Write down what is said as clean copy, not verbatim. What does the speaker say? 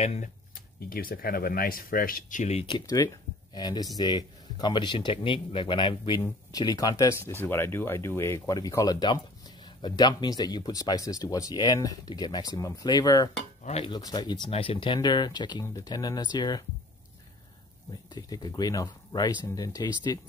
And it gives a kind of a nice fresh chili kick to it. And this is a competition technique. Like when I win chili contests, this is what I do. I do a what we call a dump. A dump means that you put spices towards the end to get maximum flavor. All right, it looks like it's nice and tender. Checking the tenderness here. Take a grain of rice and then taste it.